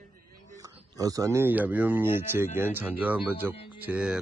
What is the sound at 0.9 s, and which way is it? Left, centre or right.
Speech, right.